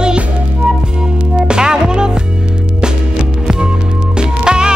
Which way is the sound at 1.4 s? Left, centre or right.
Right.